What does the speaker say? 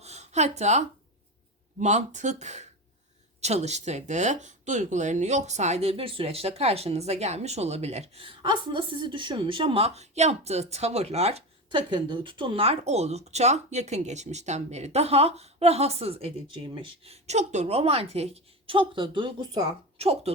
Hatta mantık çalıştırdığı, duygularını yok saydığı bir süreçte karşınıza gelmiş olabilir. Aslında sizi düşünmüş ama yaptığı tavırlar, takındığı tutumlar oldukça yakın geçmişten beri daha rahatsız ediciymiş. Çok da romantik, çok da duygusal, çok da